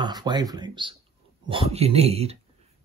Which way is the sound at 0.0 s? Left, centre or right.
Centre.